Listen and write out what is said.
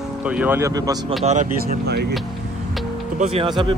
तो ये वाली अभी बस बता रहा है 20 मिनट में आएगी। तो बस यहाँ से अभी।